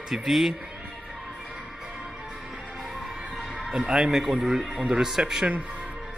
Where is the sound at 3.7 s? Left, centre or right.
Centre.